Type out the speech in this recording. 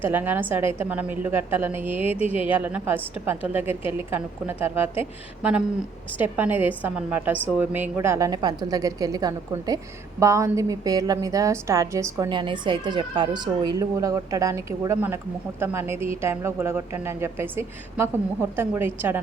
Telangana side అయితే మనం ఇల్లు కట్టాలన్నా ఏది చేయాలన్నా ఫస్ట్ పంతుల దగ్గరికి వెళ్ళి కనుక్కున్న తర్వాతే మనం స్టెప్ అనేది వేస్తామన్నమాట. సో మేము కూడా అలానే పంతుల దగ్గరికి వెళ్ళి కనుక్కుంటే బాగుంది, మీ పేర్ల మీద స్టార్ట్ చేసుకోండి అనేసి అయితే చెప్పారు. సో ఇల్లు కూలగొట్టడానికి కూడా మనకు ముహూర్తం అనేది ఈ టైంలో కూలగొట్టండి అని చెప్పేసి మాకు ముహూర్తం కూడా ఇచ్చాడు.